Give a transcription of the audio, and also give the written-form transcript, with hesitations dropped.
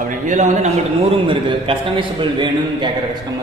அப்படி இதில் வந்து நம்மள்ட்ட 100ம் இருக்குது. கஸ்டமைசபிள் வேணும்னு கேட்குற கஸ்டமர்.